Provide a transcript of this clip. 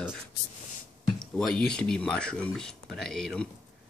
What used to be mushrooms, but I ate them.